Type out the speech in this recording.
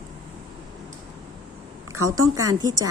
เขาต้องการที่จะ